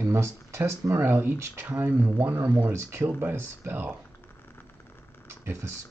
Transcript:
And must test morale each time one or more is killed by a spell. If a